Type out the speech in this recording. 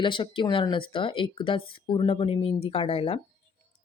शक्य होणार नसतं एकदाच पूर्णपणे मेहंदी काढायला.